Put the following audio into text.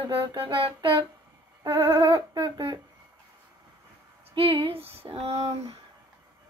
Excuse.